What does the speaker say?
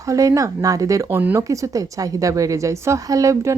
হলেই না নারীদের অন্য কিছুতে চাহিদা বেড়ে যায়। So hello everyone,